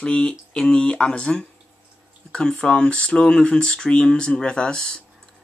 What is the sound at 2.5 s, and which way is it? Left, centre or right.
Speech, left.